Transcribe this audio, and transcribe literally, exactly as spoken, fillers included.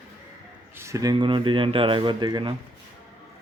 সিলিংগুলোর ডিজাইনটা আর একবার দেখে নাও।